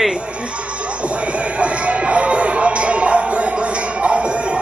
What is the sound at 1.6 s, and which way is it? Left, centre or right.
Music, right.